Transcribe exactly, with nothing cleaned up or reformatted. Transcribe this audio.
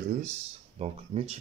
Virus, donc.